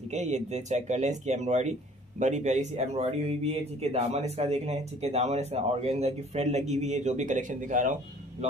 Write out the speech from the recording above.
ठीक है, ये चेक कर लें इसकी एम्ब्रॉयडरी, बड़ी प्यारी सी एम्ब्रॉयडरी हुई भी है, ठीक है। दामन इसका देख लें, ठीक है, दामन इसका ऑर्गेन्जा की फ्रेल लगी हुई है। जो भी कलेक्शन दिखा रहा हूँ।